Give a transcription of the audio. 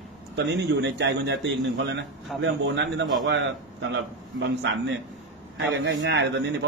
ตอนนี้นี่อยู่ในใจคุณชาตรีอีกหนึ่งคนแล้วนะ ครับ เรื่องโบนัสนี่ต้องบอกว่าสำหรับบางสันเนี่ย ให้กันง่ายๆเลยตอนนี้เนี่ย